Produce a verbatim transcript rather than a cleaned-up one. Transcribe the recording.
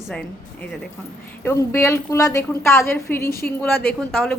Design, এই যে দেখুন, এবং বেল্টগুলা দেখুন, কাজের ফিনিশিংগুলো দেখুন, তাহলে।